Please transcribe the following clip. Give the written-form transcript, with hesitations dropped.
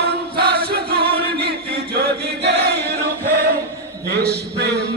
সন্ত্রাস দুর্নীতি যদি দেই রুখে, দেশপ্রেম।